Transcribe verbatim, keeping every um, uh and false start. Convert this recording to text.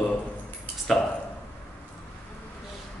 Stat.